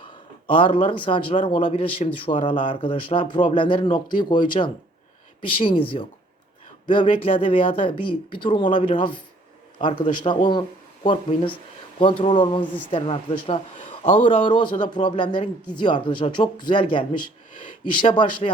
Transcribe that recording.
Ağrıların, sancıların olabilir şimdi şu aralar arkadaşlar. Problemlerin noktayı koyacaksın. Bir şeyiniz yok. Böbreklerde veya da bir durum olabilir hafif arkadaşlar. Onu korkmayınız. Kontrol olmanızı isterim arkadaşlar. Ağır ağır olsa da problemlerin gidiyor arkadaşlar. Çok güzel gelmiş. İşe başlayan.